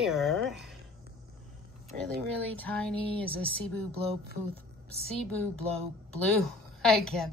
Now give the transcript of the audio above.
Here, really, really tiny is a Cebu Blue. I can't.